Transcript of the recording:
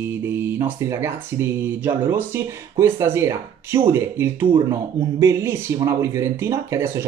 Dei nostri ragazzi dei giallorossi. Questa sera chiude il turno un bellissimo Napoli-Fiorentina che adesso ci